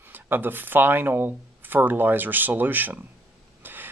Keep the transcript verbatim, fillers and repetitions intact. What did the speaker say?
of the final fertilizer solution.